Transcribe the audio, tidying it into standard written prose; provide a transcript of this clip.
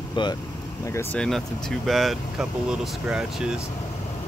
But like I say, nothing too bad. A couple little scratches.